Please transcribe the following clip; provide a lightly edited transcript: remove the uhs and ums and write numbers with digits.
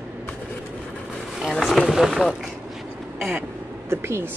And let's get a good look at the piece.